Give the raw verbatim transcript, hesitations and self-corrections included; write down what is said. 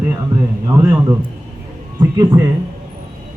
ಅಂದರೆ ಯಾವುದೇ ಒಂದು ಚಿಕಿತ್ಸೆ.